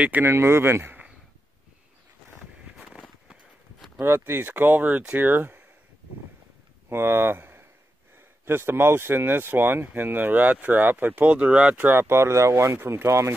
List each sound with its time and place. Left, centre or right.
0.2 s speech: right
4.0 s speech: right
6.9 s speech: right
11.9 s speech: right